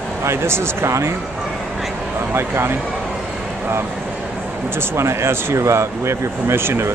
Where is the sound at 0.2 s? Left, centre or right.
Right.